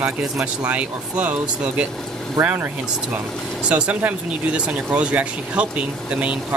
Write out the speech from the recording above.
Not get as much light or flow, so they'll get browner hints to them. So sometimes when you do this on your corals, you're actually helping the main part.